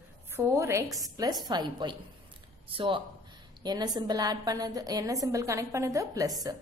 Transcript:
4x plus 5y. So என்ன simple add பண்ணுது, என்ன சிம்பிள் கனெக்ட் பண்ணுது? பிளஸ்.